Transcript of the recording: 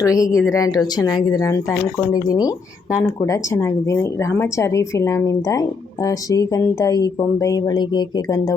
ಹೇಗಿದ್ದೀರಾ? ಎಲ್ಲರೂ ಚೆನ್ನಾಗಿದ್ದೀರಾ ಅಂತ ಅಂದ್ಕೊಂಡಿದ್ದೀನಿ. ನಾನು ಕೂಡ ಚೆನ್ನಾಗಿದ್ದೀನಿ. ರಾಮಾಚಾರಿ ಫಿಲಮಿಂದ ಶ್ರೀಗಂಧ ಈ ಗೊಂಬೆ ಇವಳಿಗೇಕೆ ಗಂಧ.